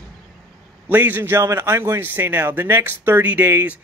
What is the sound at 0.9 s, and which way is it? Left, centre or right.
A man's voice, right.